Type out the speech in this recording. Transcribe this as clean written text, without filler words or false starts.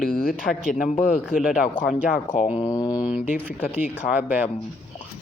หรือ Target Number คือระดับความยากของ Difficulty Class แบบ